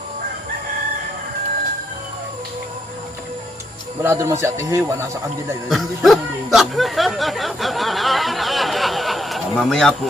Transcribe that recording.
Wala doon man si Ate Hewa, nasa kanila yun. Hindi siya nalulung. Mamaya po.